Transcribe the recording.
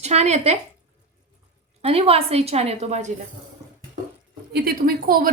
छान येते आणि वासही छान येतो भाजीला. इथे तुम्ही खोबरं.